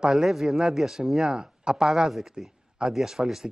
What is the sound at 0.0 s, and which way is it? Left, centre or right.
Speech, centre.